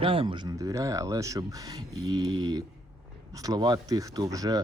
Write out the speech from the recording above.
Може, не довіряє, але щоб і слова тих, хто вже.